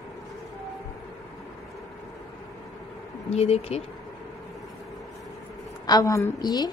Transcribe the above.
ये देखिए, अब हम ये